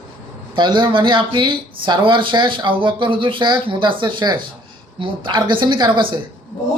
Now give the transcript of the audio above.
তাহলে মানে আপনি সারোয়ার শেষ, আবু বকর হুজুর শেষ, মুদাসসির শেষ, আর গেছেন নি কারো কাছে?